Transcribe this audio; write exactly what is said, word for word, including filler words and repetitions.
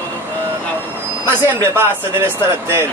Ma sempre passa, deve stare attento.